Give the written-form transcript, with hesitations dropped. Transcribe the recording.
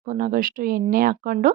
Spoon ಆಗೋಷ್ಟು ಎಣ್ಣೆ ಹಾಕ್ಕೊಂಡು.